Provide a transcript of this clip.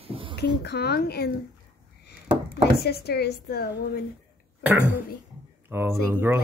King Kong, and my sister is the woman from the movie. Oh, the girl.